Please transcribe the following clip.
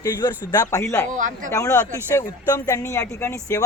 स्टेजवर सुद्धा पाहिलं आहे. त्यामुळे अतिशय उत्तम त्यांनी या ठिकाणी सेवा.